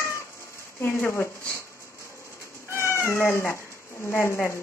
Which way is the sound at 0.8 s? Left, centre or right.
Left.